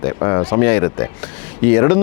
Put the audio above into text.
ಸಮಯ ಇರುತ್ತೆ. ಈ ಎರಡನ್ನೂ.